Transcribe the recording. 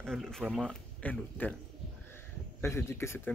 Vraiment un hôtel. Elle se dit que c'est un